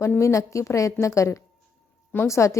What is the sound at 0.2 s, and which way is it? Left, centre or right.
A woman's voice, left.